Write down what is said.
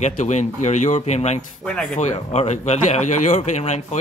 Get the win. You're a European ranked When I get the win. All right. Well, yeah, you're a European ranked fighter.